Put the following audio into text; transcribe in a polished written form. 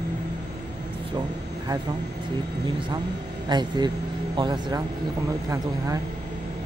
Från härifrån till Nynäshamn, nej, till Arla strand. Nu kommer pendeltågen här.